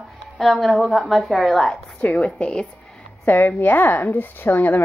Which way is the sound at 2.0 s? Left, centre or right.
Left.